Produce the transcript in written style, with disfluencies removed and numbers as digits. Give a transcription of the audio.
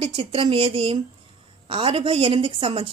చిత్రం ఏది? 6/8కి సంబంధించిన.